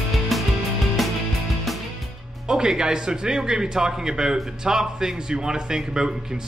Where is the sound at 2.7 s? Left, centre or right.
Right.